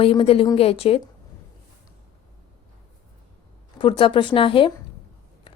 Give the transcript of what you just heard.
वहीमध्ये लिहून घ्यायचे आहेत. पुढचा प्रश्न आहे.